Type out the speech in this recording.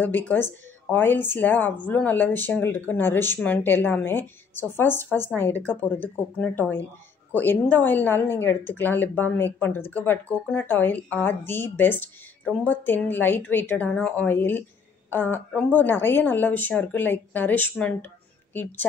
Because ஆயில்ஸில் அவ்வளோ நல்ல விஷயங்கள் இருக்குது, நரிஷ்மெண்ட் எல்லாமே. ஸோ ஃபஸ்ட் நான் எடுக்க போகிறது கோகோனட் ஆயில். எந்த ஆயில்னாலும் நீங்கள் எடுத்துக்கலாம் lip balm make பண்ணுறதுக்கு. But coconut oil are the best. ரொம்ப தின், லைட் வெயிட்டடான ஆயில். ரொம்ப நிறைய நல்ல விஷயம் இருக்குது, like nourishment, lip.